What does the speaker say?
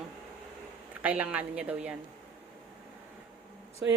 Kakailanganin niya daw yan. So,